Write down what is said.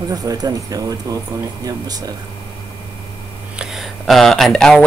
Muzaffar, tandikira wokomye, nja busala. And our.